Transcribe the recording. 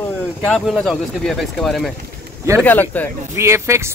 क्या बोलना चाहोगे उसके VFX के बारे में? यार क्या लगता है? VFX?